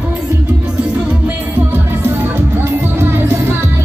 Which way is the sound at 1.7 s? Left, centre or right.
Right.